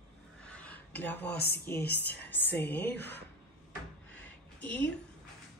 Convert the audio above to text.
Для вас есть сейф и